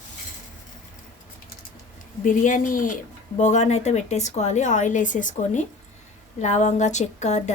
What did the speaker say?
బిర్యానీ బొగాన్ అయితే పెట్టేసుకోవాలి. ఆయిల్ వేసేసుకొని లవంగా, చెక్క,